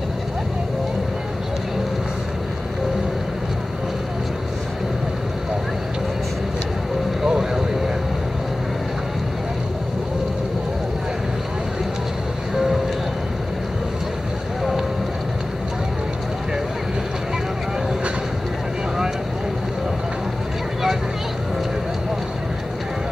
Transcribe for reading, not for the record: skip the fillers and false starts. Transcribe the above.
Oh, Ellie, yeah.